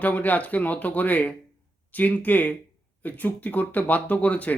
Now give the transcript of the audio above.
মোটামুটি আজকে নত করে চীনকে চুক্তি করতে বাধ্য করেছেন।